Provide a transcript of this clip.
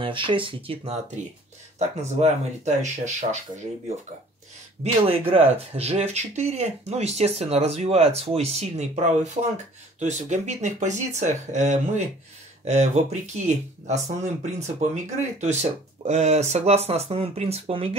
На f6, летит на a3. Так называемая летающая шашка, жеребьевка. Белые играют gf4, ну, естественно, развивают свой сильный правый фланг. То есть в гамбитных позициях мы, вопреки основным принципам игры, то есть согласно основным принципам игры,